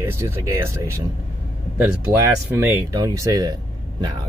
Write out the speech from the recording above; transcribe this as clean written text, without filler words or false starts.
It's just a gas station. That is blasphemy. Don't you say that. No,